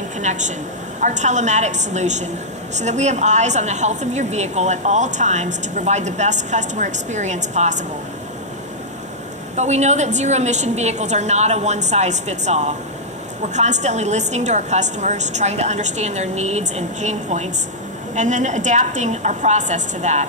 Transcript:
Connection, our telematics solution, so that we have eyes on the health of your vehicle at all times to provide the best customer experience possible. But we know that zero-emission vehicles are not a one-size-fits-all. We're constantly listening to our customers, trying to understand their needs and pain points, and then adapting our process to that.